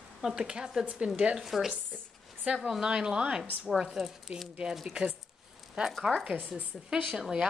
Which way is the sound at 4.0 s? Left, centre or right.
Centre.